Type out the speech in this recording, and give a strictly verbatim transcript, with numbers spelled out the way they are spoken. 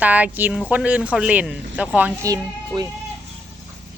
ตากินคนอื่นเขาเล่นเจ้าของกิน อุ้ย